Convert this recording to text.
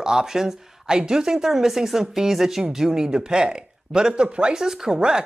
Options, I do think they're missing some fees that you do need to pay. But if the price is correct,